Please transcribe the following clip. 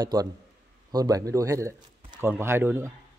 Tuần hơn 70 đôi hết rồi đấy. Còn có hai đôi nữa.